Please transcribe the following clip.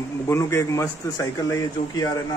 गोनू के एक मस्त साइकिल लाई है जो कि यार है ना।